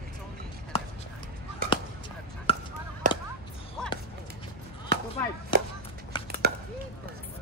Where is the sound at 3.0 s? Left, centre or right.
Right.